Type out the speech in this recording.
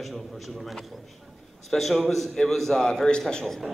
For Superman Force. Special, it was very special.